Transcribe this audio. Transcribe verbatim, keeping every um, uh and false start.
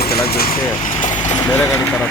ಕೆಳಗೆ ಬೀಳಿಸಿ ಬೇರೆ ಗಾಡಿ ಥರ.